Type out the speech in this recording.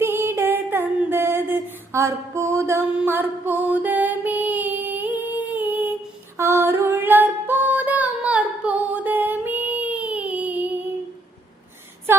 தந்தது அற்புதம் அற்புதமே, அருள் அற்புதம் அற்புதமே.